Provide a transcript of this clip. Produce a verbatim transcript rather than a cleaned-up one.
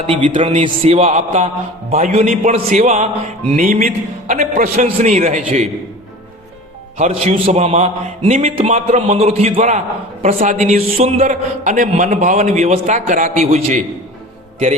વિતરણની સેવા આપતા ભાઈઓની પણ સેવા નિયમિત અને પ્રશંસનીય રહે છે. હર શિવસભામાં નિમિત્ત માત્ર મનોરથી દ્વારા પ્રસાદીની સુંદર અને મનભાવન વ્યવસ્થા કરાતી હોય છે. ત્યારે.